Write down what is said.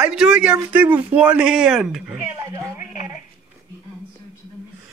I'm doing everything with one hand. Okay, Elijah, over here.